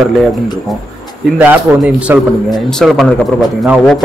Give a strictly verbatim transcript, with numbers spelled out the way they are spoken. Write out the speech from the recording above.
அப்படின்னு இருக்கும். இந்த ஆப்பை வந்து இன்ஸ்டால் பண்ணுங்க. இன்ஸ்டால் பண்ணதுக்கப்புறம் பார்த்தீங்கன்னா ஓப்பன்.